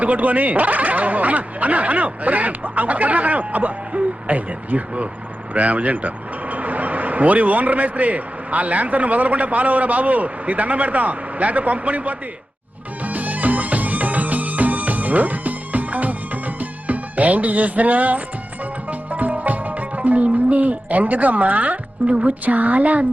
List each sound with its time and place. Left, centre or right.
0.0 s a man's voice: right
13.1 s music: right
22.1 s speech: right
22.4 s speech: right